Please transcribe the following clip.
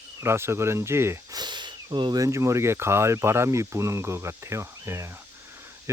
라서 그런지 왠지 모르게 가을 바람이 부는 것 같아요. 예.